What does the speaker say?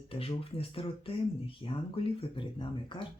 Жовтня старотемних янголів, і перед нами карта.